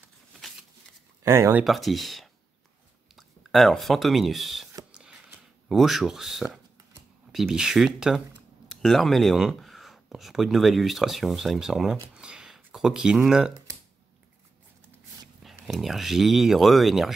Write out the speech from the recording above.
Allez, on est parti. Alors, Fantominus, Woshours, Pibichute, l'Arméléon. Bon, c'est pas une nouvelle illustration, ça, il me semble. Croquine, Énergie, re-énergie.